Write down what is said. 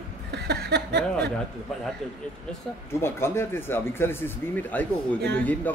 Ja, der hat, weißt du? Du, man kann ja das ja. Wie gesagt, es ist wie mit Alkohol. Wenn du jeden Tag